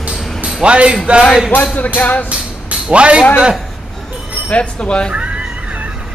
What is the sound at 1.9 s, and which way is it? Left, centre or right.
Speech, left.